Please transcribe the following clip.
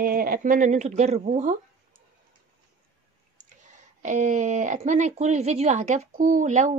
أتمنى ان انتوا تجربوها. أتمنى يكون الفيديو عجبكم. لو.